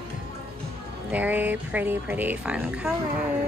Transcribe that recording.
Very pretty, pretty fun colors.